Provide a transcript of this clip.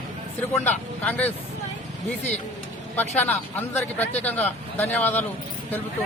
Sirikonda Congress BC పక్షాన అందరికీ ప్రత్యేకంగా ధన్యవాదాలు తెలుపుతూ.